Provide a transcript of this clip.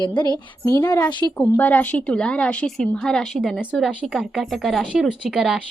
ಎಂದರೆ ಮೀನರಾಶಿ, ಕುಂಭರಾಶಿ, ತುಲಾರಾಶಿ, ಸಿಂಹರಾಶಿ, ಧನಸ್ಸು ರಾಶಿ, ಕರ್ಕಾಟಕ ರಾಶಿ, ವೃಶ್ಚಿಕ ರಾಶಿ.